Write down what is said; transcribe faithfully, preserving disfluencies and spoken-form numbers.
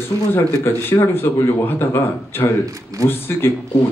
스무 살 때까지 시나리오 써보려고 하다가 잘 못 쓰겠고.